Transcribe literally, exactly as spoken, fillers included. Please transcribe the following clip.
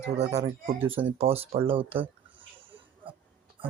होता, कारण की खूप दिवसांनी पाऊस पडला होता.